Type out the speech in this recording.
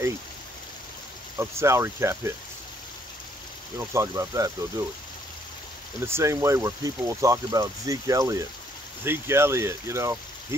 8 of salary cap hits. We don't talk about that, though, do we? In the same way where people will talk about Zeke Elliott. Zeke Elliott, you know,